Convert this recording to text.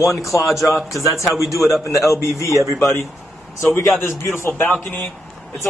One claw drop, because that's how we do it up in the LBV, everybody. So we got this beautiful balcony. It's